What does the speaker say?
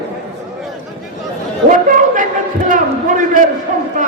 ওটাও দেখেছিলাম গরিবের সন্তান।